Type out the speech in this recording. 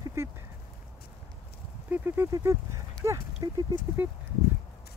Piep, piep. Piep, piep, piep, piep, piep. Ja, piep, piep, piep, piep, piep.